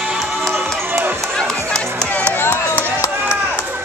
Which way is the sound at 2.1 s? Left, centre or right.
Left.